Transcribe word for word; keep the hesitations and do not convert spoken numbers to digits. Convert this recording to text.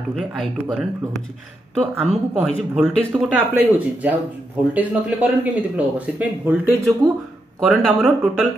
ଟୁରେ I two current flow ହେଉଛି। ତ ଆମକୁ କ'ଣ ହେଇଛି? ଭୋଲ୍ଟେଜ୍ ତ ଗୋଟେ ଆପ୍ଲାଏ ହେଉଛି। ଯାହା ଭୋଲ୍ଟେଜ୍ ନଥିଲେ କରେଣ୍ଟ କେମିତି ଫ୍ଲୋ ହେବ? ସେଥିପାଇଁ ଭୋଲ୍ଟେଜ୍ ଯୋଗୁଁ କରେଣ୍ଟ ଆମର ଟୋଟାଲ।